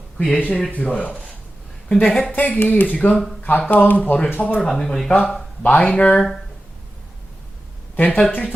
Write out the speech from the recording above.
그 예시를 들어요. 근데 혜택이 지금 가까운 벌을 처벌을 받는 거니까 minor dental.